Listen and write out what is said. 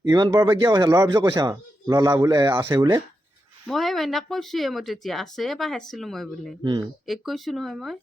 ইমান পৰৰ পৰা কিয় কৈছা? লোৱাৰ পিছত কৈছা ললা বোলে আছে বোলে। মই সেই মাইনাক কৈছোৱে, মই তেতিয়া আছে পাহাৰছিলো মই বুলি। এই কৈছো নহয় মই।